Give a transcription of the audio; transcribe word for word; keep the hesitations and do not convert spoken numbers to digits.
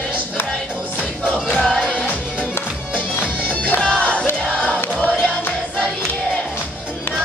Грай, музико, грай. Крапля горя не зальє.